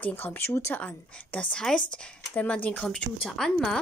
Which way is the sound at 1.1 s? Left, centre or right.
Left.